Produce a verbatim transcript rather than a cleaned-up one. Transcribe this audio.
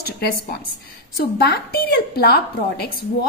Response. So bacterial plaque products.